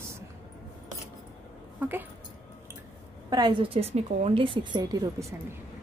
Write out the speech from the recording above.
Okay, price వచ్చేసి మీకు only 680 rupees అండి.